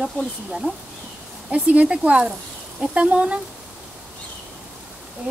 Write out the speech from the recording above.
Policía, ¿no? El siguiente cuadro. Esta mona.